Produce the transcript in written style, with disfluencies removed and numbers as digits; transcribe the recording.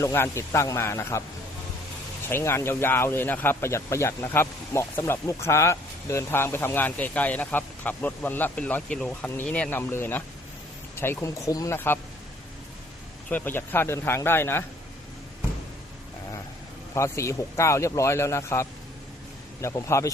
โรงงานติดตั้งมานะครับ ใช้งานยาวๆเลยนะครับ ประหยัดประหยัดนะครับ เหมาะสำหรับลูกค้าเดินทางไปทำงานไกลๆนะครับ ขับรถวันละเป็น100กิโลคันนี้แนะนำเลยนะ ใช้คุ้มๆนะครับ ช่วยประหยัดค่าเดินทางได้นะ ภาษี 69 เรียบร้อยแล้วนะครับ เดี๋ยวผมพาไป